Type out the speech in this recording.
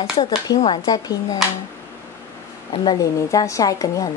蓝色的拼完再拼呢。Emily，你这样下一个你很难。